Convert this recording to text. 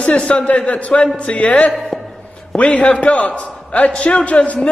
This is Sunday the 20th. We have got a children's